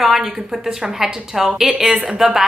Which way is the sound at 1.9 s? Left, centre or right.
Right.